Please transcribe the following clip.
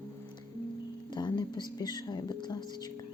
Та не поспішай, будь ласочка.